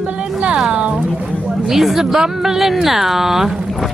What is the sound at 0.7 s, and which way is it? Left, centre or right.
Speech, right.